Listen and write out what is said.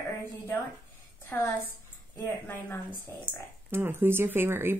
Or if you don't, tell us you're my mom's favorite. Who's your favorite